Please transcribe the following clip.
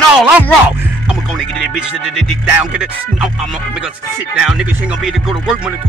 All I'm raw. I'm gonna get that bitch down, get it. I'm gonna sit down, niggas ain't gonna be able to go to work Monday.